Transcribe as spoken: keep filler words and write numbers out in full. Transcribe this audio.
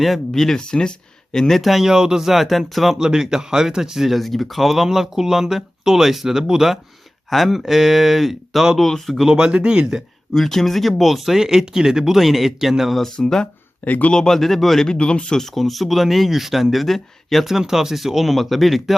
Anlayabilirsiniz. E, Netanyahu da zaten Trump'la birlikte harita çizeceğiz gibi kavramlar kullandı. Dolayısıyla da bu da hem e, daha doğrusu globalde değil de ülkemizdeki borsayı etkiledi. Bu da yine etkenler arasında. E, globalde de böyle bir durum söz konusu. Bu da neyi güçlendirdi? Yatırım tavsiyesi olmamakla birlikte.